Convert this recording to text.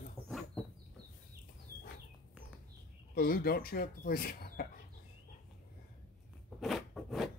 Baloo, don't chew up the police car.